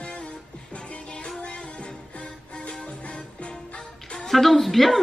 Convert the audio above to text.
Ça danse bien.